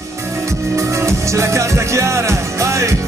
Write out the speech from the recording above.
Ce la canta Chiara, vai!